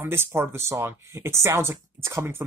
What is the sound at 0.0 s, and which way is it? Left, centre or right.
Speech, right.